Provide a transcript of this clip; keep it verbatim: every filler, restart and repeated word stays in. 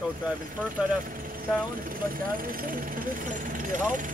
Coat drive. And first, I'd ask Carolyn if you'd like to add anything to this. Thank you for your help.